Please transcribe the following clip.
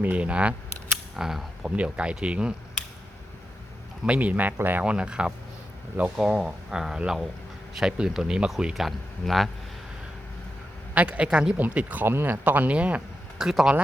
มีนะ ผมเหนี่ยวไกทิ้ง ไม่มีแม็กแล้วนะครับ แล้วก็เราใช้ปืนตัวนี้มาคุยกันนะ ไอการที่ผมติด comp เนี่ยตอนนี้คือตอนแรก